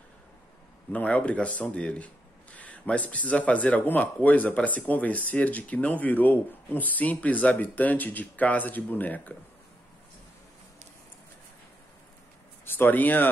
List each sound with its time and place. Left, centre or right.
0.9 s speech: centre
12.6 s speech: left